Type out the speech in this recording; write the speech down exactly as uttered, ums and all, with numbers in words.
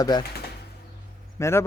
Merhaba.